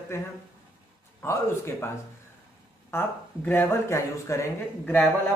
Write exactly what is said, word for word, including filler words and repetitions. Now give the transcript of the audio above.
हैं। और उसके पास आप ग्रेवल क्या यूज करेंगे, ग्रेवल आप।